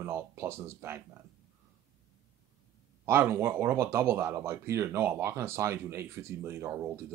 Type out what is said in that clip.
Plus in this bank, man. Ivan, what about double that? I'm like, Peter, no, I'm not going to sign you to an $850 million royalty.